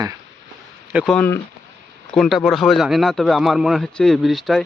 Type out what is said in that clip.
এখন কোনটা বড় হবে জানি না, তবে আমার মনে হচ্ছে এই ব্রিজটাই।